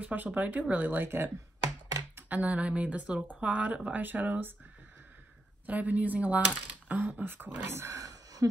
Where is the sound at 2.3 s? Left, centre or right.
Right.